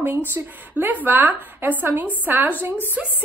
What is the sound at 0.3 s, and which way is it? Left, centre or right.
A woman's voice, right.